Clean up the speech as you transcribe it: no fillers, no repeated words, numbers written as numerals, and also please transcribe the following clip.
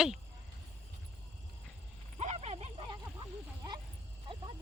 હાલ આપણે બેન ભાઈ આગળ ભાગી જાય. હાલ.